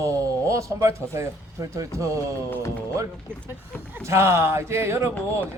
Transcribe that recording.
손발 터세요. 털털털. 자, 이제 여러분.